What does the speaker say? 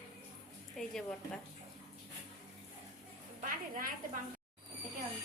এই যে ভর্তা।